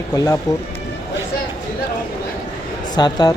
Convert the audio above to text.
Kolhapur, Satara.